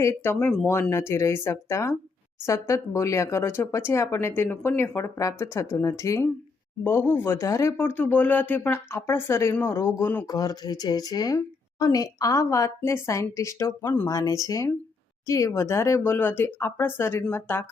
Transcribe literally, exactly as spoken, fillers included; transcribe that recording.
તમે મૌન નથી રહી શકતા, સતત બોલ્યા કરો છો, પછી આપણને તેનું પુણ્ય ફળ પ્રાપ્ત થતું નથી. બહુ વધારે પડતું બોલવાથી પણ આપણા શરીરમાં રોગોનું ઘર થઈ જાય છે અને આ વાતને સાયન્ટિસ્ટો પણ માને છે કે વધારે બોલવાથી આપણા શરીરમાં તાકાત.